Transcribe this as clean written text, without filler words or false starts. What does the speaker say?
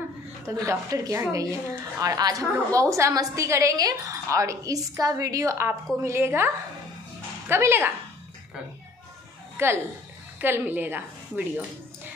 तो अभी डॉक्टर के यहाँ गई है। और आज हम लोग बहुत सारा मस्ती करेंगे और इसका वीडियो आपको मिलेगा, कब मिलेगा? कल मिलेगा वीडियो।